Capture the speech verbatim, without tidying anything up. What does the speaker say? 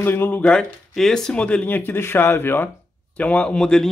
Aí no lugar esse modelinho aqui de chave, ó, que é uma, um modelinho.